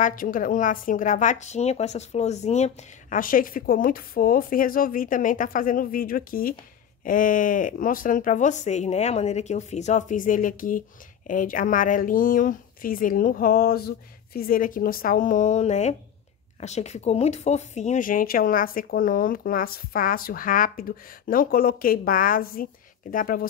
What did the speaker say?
Um lacinho gravatinha com essas florzinhas. Achei que ficou muito fofo e resolvi também tá fazendo o vídeo aqui, mostrando pra vocês, né? A maneira que eu fiz. Ó, fiz ele aqui de amarelinho, fiz ele no rosa, fiz ele aqui no salmão, né? Achei que ficou muito fofinho, gente. É um laço econômico, um laço fácil, rápido. Não coloquei base, que dá pra você.